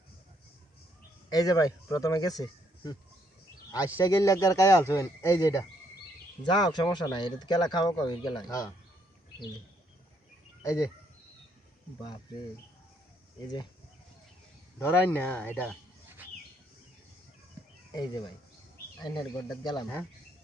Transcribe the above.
এই যে ভাই, প্রথমে গেছে। আসছে গেলে একবার কাই আলছেন। এই যে এটা। যাও, সমস্যা নাই, এটা তো কেলা খাওয়া কবে গেলা। হ্যাঁ। এই যে। এই যে। বাপরে, এই যে। ধরাই না এটা। এই যে ভাই, আইনের গড্ডাত গেলাম। হ্যাঁ।